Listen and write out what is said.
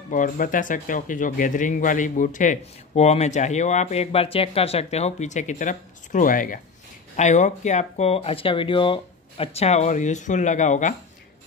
और बता सकते हो कि जो गैदरिंग वाली बूट है वो हमें चाहिए। वो आप एक बार चेक कर सकते हो, पीछे की तरफ स्क्रू आएगा। I hope कि आपको आज का वीडियो अच्छा और यूज़फुल लगा होगा।